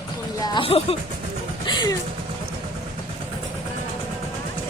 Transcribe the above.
ผมยาว